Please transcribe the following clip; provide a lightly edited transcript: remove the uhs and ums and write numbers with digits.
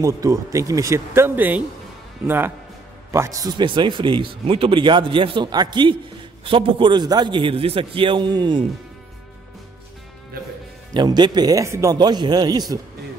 Motor, tem que mexer também na parte de suspensão e freios. Muito obrigado, Jefferson. Aqui, só por curiosidade, guerreiros, isso aqui é um DPF. É um DPF de uma Dodge Ram, isso?